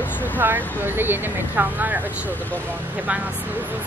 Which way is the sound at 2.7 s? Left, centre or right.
Right.